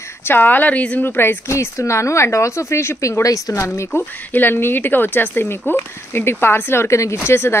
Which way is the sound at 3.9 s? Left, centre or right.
Left.